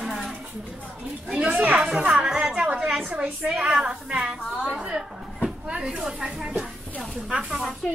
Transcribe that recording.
有收好收好了的，在我这来吃维 C 啊，老师们。好。我要吃我开开的。好好好。